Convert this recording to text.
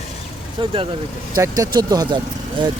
14,000। চারটা 14,000।